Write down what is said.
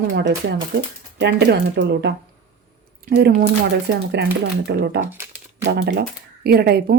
Models നമുക്ക് രണ്ടിൽ വന്നിട്ടുള്ളൂ കേട്ടോ. ഇതൊരു മൂന്ന് മോഡൽസ് നമുക്ക് രണ്ടിൽ വന്നിട്ടുള്ളൂ കേട്ടോ. ഇതാ കണ്ടല്ലോ, ഈ ഒരു ടൈപ്പും.